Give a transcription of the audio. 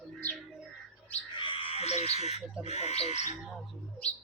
तिला विशेष करता येत नाही ना अजून.